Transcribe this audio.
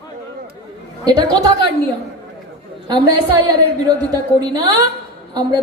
এটা কোথাকার নিয়ম? আমরা এসআইআর এর বিরোধিতা করি না, আমরা।